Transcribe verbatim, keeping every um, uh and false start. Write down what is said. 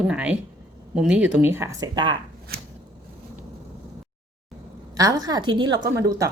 รงไหน มุมนี้อยู่ตรงนี้ค่ะเซตา เอาละค่ะ ทีนี้เราก็มาดูต่อ